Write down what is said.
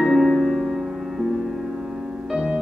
(no speech)